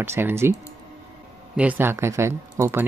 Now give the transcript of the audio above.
.7z. There's the archive file. Open